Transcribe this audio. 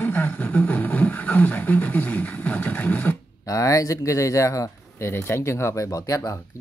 Chúng ta rồi cuối cùng cũng không giải quyết được cái gì mà trở thành những Đấy, dứt cái dây ra để tránh trường hợp lại bỏ test vào.